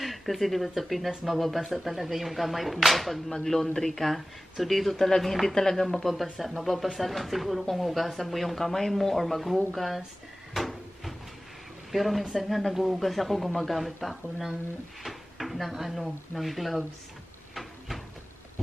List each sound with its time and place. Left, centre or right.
0.0 s speech: centre
3.3 s speech: centre
10.5 s cupboard open or close: centre
11.9 s speech: centre
17.6 s a sound: centre